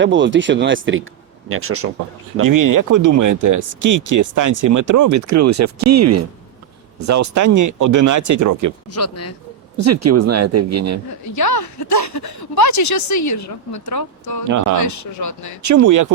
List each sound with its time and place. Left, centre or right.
0.0 s speech: right
2.5 s speech: right
8.9 s speech: left
9.7 s speech: right
11.3 s a woman's voice: left
15.6 s speech: right